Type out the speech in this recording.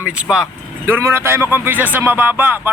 Damage pa. Doon muna tayo makumpisa sa mababa.